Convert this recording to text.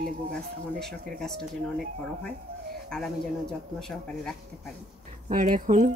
লেবু গাছ, আমার এই শখের গাছটা যেন অনেক বড় হয় আর আমি যেন যত্ন সহকারে রাখতে পারি। আর এখন